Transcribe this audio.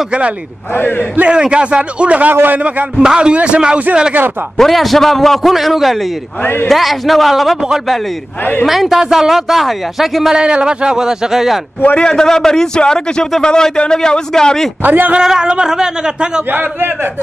Kalaa layidhi 60kaasaa u dhaqaaqa waaya nimankaan. Maxaad wiilasha macawisyada le ka rabtaa? Waryaa, Shabaab waa 1000 cunugaa la yidhi, Daacishna waa 200 baa la yidhi. Ma intaasaa loo daahaya? Shaki male inay laba Shabaab wada shaqeeyaan. Wariya dadaa bariiso aragga shubta fadohayta unagyaa isgaabi. Aryaa, qararac lama rabee, naga taga.